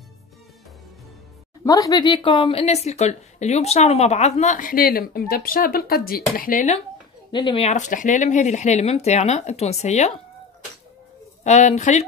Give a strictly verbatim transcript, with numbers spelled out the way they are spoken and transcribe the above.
مرحبا بكم الناس الكل. اليوم باش نعملوا مع بعضنا حلالم مدبشه بالقديد. الحلالم للي ما يعرفش الحلالم، هذه الحلالم نتاعنا التونسية. آه نخلي.